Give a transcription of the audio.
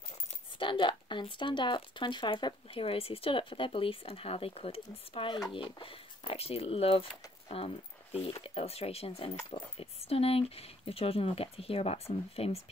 Stand Up and Stand Out, 25 Rebel Heroes Who Stood Up for Their Beliefs and How They Could Inspire You. I actually love the illustrations in this book. It's stunning. Your children will get to hear about some famous